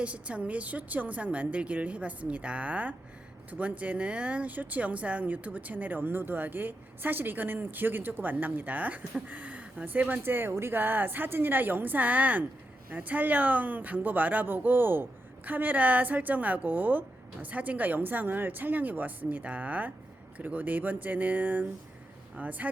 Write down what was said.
시청 및 쇼츠 영상 만들기를 해봤습니다. 두 번째는 쇼츠 영상 유튜브 채널에 업로드하기. 사실 이거는 기억이 조금 안 납니다. 세 번째, 우리가 사진이나 영상 촬영 방법 알아보고 카메라 설정하고 사진과 영상을 촬영해 보았습니다. 그리고 네 번째는